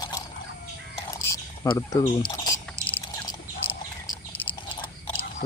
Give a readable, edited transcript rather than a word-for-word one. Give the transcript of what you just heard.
അടുത്തത്.